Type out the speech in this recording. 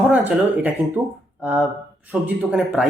শহরাঞ্চলেও এটা কিন্তু সবজির দোকানে প্রায়।